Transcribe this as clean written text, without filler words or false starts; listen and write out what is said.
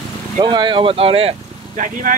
ลงไงอบตเลย ใจดีไหม